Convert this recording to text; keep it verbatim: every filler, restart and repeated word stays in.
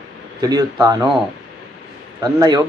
ತಿಳಿಯುತ್ತಾನೋ, ತನ್ನ ಯೋಗ್ಯ.